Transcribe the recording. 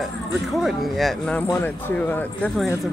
Recording yet, and I wanted to definitely have some.